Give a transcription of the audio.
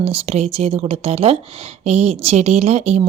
ഒന്ന് സ്പ്രേ ചെയ്ത് കൊടുത്താൽ ഈ ചെടിയിൽ ഈ